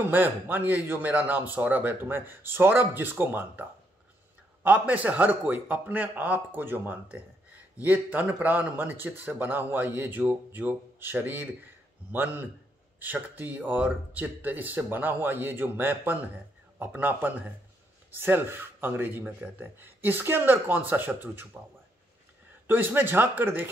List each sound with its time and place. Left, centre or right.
0.0 s a man's voice: right
4.6 s a man's voice: right
22.7 s speech: right